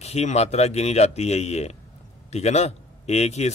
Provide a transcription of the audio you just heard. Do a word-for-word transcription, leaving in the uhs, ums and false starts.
ही मात्रा गिनी जाती है ये, ठीक है ना, एक ही।